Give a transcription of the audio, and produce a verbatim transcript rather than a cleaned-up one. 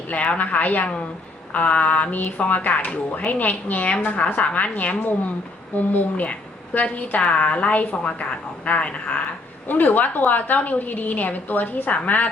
แล้วนะคะยัง มีฟองอากาศอยู่ให้แง้มนะคะ สามารถแง้มมุมมุมมุมเนี่ยเพื่อที่จะไล่ฟองอากาศออกได้นะคะอุ้มถือว่าตัวเจ้า New ทรี ดี เนี่ยเป็นตัวที่สามารถ